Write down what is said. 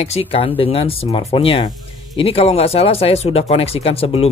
Koneksikan dengan smartphone-nya. Ini kalau nggak salah saya sudah koneksikan sebelumnya.